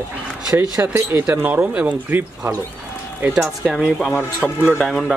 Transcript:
সেই সাথে এটা নরম এবং গ্রিপ ভালো। এটা আজকে আমি আমার সবগুলো ডায়মন্ড।